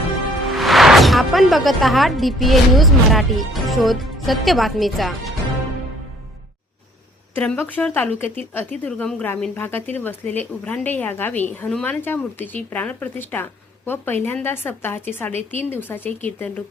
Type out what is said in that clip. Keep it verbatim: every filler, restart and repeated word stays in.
आपण बघत आहात D P A news Marathi, शोध सत्य बातमीचा. त्र्यंबकेश्वर तालुक्यातील अतिदुर्गम ग्रामीण भागातील वसलेले उभरांडे या गावी हनुमानाच्या मूर्तीची प्राणप्रतिष्ठा व पहिल्यांदा सप्ताहाचे साडेतीन दिवसाचे कीर्तनरूपी.